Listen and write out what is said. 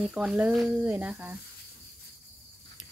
ก่อนเลยนะคะ